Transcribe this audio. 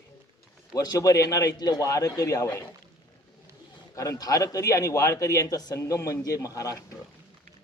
वर्षभर येणारा इथले वारकरी हवाय, कारण धारकरी आणि वारकरी यांचा संगम म्हणजे महाराष्ट्र.